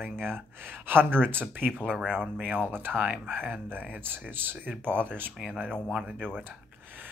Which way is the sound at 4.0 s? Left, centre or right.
Right.